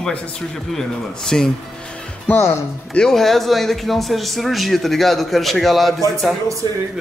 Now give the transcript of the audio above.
Vai ser cirurgia primeiro, né, mano? Sim. Mano, eu rezo ainda que não seja cirurgia, tá ligado? Eu quero chegar lá visitar. Pode ser que não seja ainda.